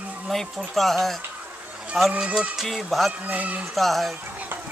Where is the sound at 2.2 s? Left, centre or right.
Centre.